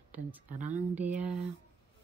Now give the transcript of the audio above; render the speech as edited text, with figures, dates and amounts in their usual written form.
Dan sekarang dia.